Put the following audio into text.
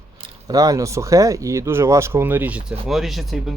Реально сухе і дуже важко воно ріжеться. Воно ріжеться і.